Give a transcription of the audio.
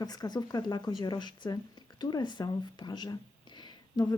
Wskazówka dla koziorożcy, które są w parze. Nowy